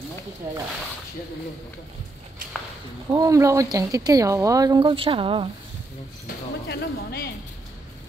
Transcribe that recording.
Hôm lâu chẳng cái giò trong câu sợ. Mất cha nó mỏ nè.